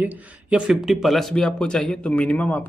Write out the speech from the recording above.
या 50 प्लस भी आपको चाहिए, तो मिनिमम आपको।